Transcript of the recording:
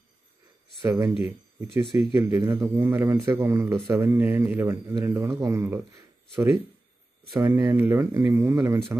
17, which is equal to, ഇതിനകത്ത് മൂന്ന് എലമെൻറ്റ്സേ common ഉള്ളൂ. 7, 9, 11, ഇത് രണ്ടുമാണ് കോമൺ ഉള്ളത്. സോറി, 7, 9, 11 എന്നീ മൂന്ന് എലമെൻറ്റ്സാണ്.